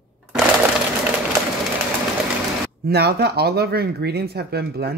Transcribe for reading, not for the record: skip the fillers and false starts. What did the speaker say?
Now that all of our ingredients have been blended,